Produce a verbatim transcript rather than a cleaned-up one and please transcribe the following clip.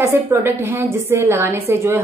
ऐसे प्रोडक्ट हैं जिससे लगाने से जो है।